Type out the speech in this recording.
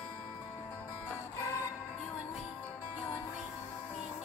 You and me, you and me, me and